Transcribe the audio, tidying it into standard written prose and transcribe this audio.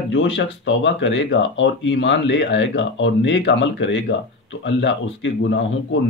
जो शख्स तौबा करेगा और ईमान ले आएगा और नेक अमल करेगा तो अल्लाह उसके गुनाहों को।